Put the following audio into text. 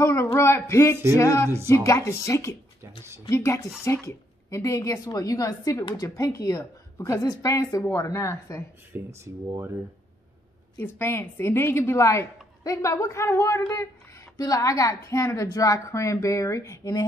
Polaroid picture. You got to shake it. You got to shake it. And then guess what? You're going to sip it with your pinky up because it's fancy water now. Say. Fancy water. It's fancy. And then you can be like, think about what kind of water this? Be like, I got Canada Dry Cranberry, and it